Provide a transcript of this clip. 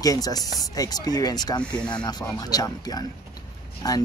Against an experienced campaigner and a former champion. And